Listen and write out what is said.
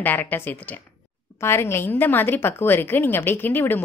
டேரெக்டாக சேர்த்துட்டேன். பாருங்களேன், இந்த மாதிரி பக்குவம் இருக்குது. நீங்கள் அப்படியே கிண்டி விடும்.